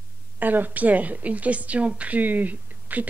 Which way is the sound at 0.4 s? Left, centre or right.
Right.